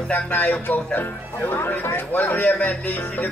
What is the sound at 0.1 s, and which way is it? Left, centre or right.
Speech, left.